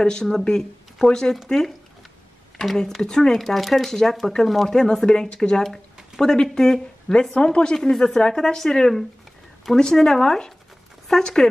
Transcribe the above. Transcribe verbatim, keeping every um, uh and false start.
Karışımlı bir poşetti. Evet, bütün renkler karışacak. Bakalım ortaya nasıl bir renk çıkacak. Bu da bitti. Ve son poşetimizde sıra arkadaşlarım. Bunun içinde ne var? Saç kremi.